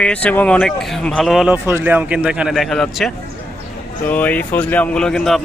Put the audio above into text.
Fresh এবং অনেক ভালো ভালো ফজলি আম কিন্তু এখানে দেখা যাচ্ছে। তো এই ফজলি আমগুলো কিন্তু।